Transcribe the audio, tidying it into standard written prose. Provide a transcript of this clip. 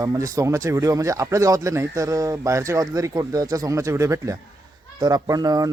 म्हणजे सोंगणाचे व्हिडिओ, म्हणजे आपल्याच गावातले नाही तर बाहेरच्या गावातले जरी कोणत्याच्या सोंगणाचे व्हिडिओ भेटल्या तर आपण.